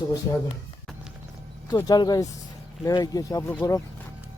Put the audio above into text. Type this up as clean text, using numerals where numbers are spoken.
પછી આગળ. તો ચાલો ગાઈસ, લેવાઈ ગયો છે આપણો બરફ.